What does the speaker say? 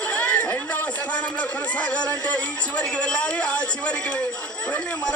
రెండవ స్థానంలో కొనసాగాలంటే ఈ చివరికి వెళ్ళాలి, ఆ చివరికి వెళ్ళి.